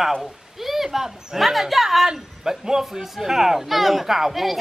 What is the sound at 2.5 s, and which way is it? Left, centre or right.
Speech, centre.